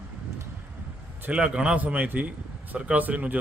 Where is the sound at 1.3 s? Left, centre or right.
Right.